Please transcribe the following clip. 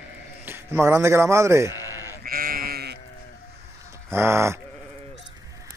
Es más grande que la madre. Ah.